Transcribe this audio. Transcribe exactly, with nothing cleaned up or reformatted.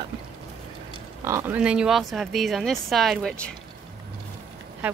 Um, and then you also have these on this side, which have